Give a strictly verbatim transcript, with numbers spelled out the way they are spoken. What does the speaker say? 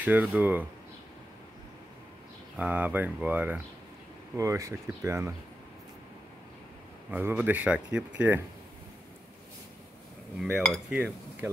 Cheiro do... Ah, vai embora. Poxa, que pena. Mas eu vou deixar aqui porque o mel aqui, que